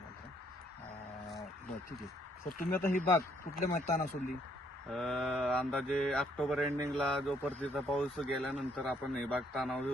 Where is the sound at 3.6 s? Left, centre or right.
Left.